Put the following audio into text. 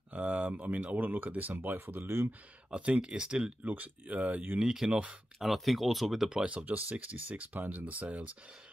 I mean, I wouldn't look at this and buy it for the lume. I think it still looks unique enough. And I think also with the price of just £66 in the sales,